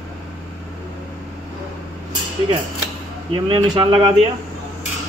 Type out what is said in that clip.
ठीक है, ये हमने निशान लगा दिया।